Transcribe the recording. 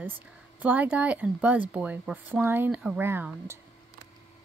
Fly Guy and Buzz Boy were flying around.